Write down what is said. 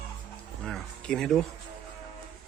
กินให้ดู